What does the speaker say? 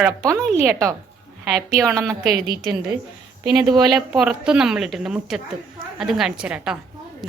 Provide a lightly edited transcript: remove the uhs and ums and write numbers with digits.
കുഴപ്പമൊന്നുമില്ല കേട്ടോ. ഹാപ്പി ഓണം എന്നൊക്കെ എഴുതിയിട്ടുണ്ട്. പിന്നെ ഇതുപോലെ പുറത്തും നമ്മളിട്ടുണ്ട്, മുറ്റത്ത്. അതും കാണിച്ചു തരാം കേട്ടോ.